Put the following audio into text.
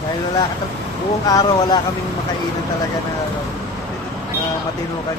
Dahil wala buong araw wala kaming makainan talaga na matino.